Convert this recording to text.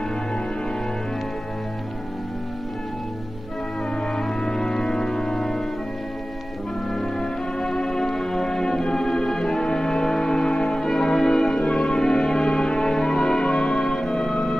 (no speech)